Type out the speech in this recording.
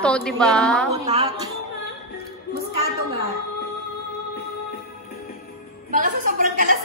To, di ba? Mautak. Moscato nga. Baka sa sobrang kalas.